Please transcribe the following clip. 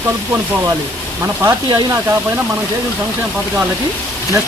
కలుపుకొని పోవాలి. మన పార్టీ అయినా కాకపోయినా మనం చేసిన సంక్షేమ పథకాలకి నెక్స్ట్.